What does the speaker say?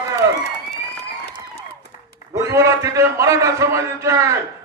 उज्ज्वला थिटे मराठा समाजाचे आहे.